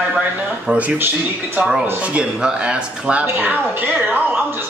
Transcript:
Right now. Bro, she getting her ass clapped. Nigga, I don't care. I'm just.